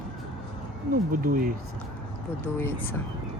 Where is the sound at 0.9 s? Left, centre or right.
Right.